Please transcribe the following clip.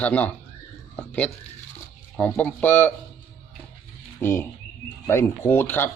ครับเนาะ ผักเผ็ด หอมป้อมเปอะ นี่ ใบมะกรูดครับ